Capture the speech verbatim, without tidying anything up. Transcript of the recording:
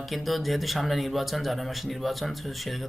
কিন্তু যেহেতু সামনে নির্বাচন, জানুয়ারি মাসে নির্বাচন, সেক্ষেত্রে।